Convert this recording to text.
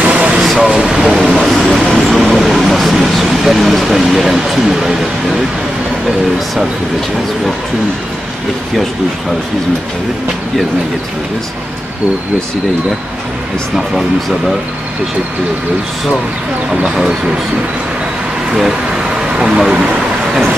Sağlıklı olması, huzurlu olması için elimizden gelen tüm gayretleri sarf edeceğiz ve tüm ihtiyaç duydukları hizmetleri yerine getireceğiz. Bu vesileyle esnaflarımıza da teşekkür ediyoruz. Allah razı olsun. Ve onların her